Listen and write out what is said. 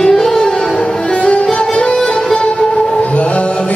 La.